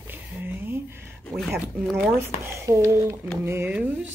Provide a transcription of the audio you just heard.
Okay, we have North Pole News.